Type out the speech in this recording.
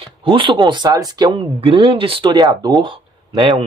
Justo Gonçalves, que é um grande historiador, né,